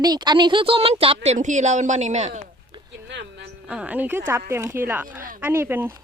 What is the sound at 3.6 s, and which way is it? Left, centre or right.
Speech, centre.